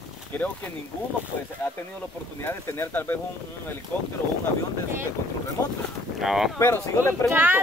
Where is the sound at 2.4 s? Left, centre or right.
Left.